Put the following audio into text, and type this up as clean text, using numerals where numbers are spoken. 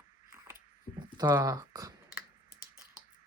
Так.